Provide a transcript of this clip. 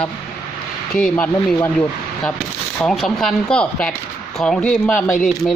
ที่มันไม่มีวันหยุดครับ ของสำคัญก็แฟลชของที่ไม่รีบไม่